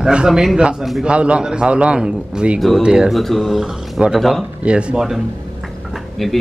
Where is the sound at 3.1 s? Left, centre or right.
Centre.